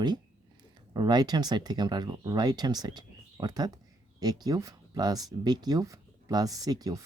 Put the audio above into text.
Right hand side থেকে আমরা আসবো, right hand side অর্থাৎ a cube plus b cube plus c cube।